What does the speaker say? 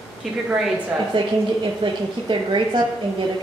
Keep your grades up. If they can keep their grades up and get a